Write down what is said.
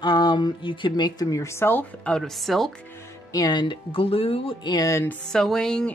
You can make them yourself out of silk and glue and sewing.